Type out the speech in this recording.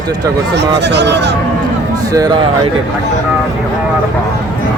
চেষ্টা করছে, মাশাআল্লাহ সেরা হাইটের।